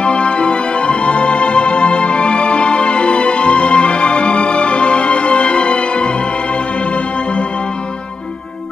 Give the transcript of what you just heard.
(no speech)